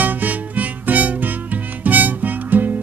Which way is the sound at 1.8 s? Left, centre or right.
Right.